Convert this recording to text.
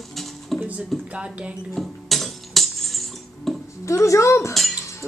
Gives a god dang doodle. Doodle jump!